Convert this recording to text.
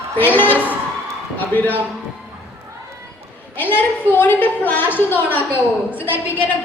Tejas Abhiram. എല്ലാരും ഫോണിന്റെ flash ഒന്ന് on ആക്കാവോ, so that we get a